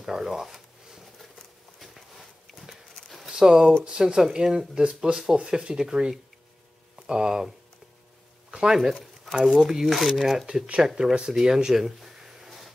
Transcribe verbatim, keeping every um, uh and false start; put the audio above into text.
Guard off. So since I'm in this blissful fifty degree uh, climate, I will be using that to check the rest of the engine.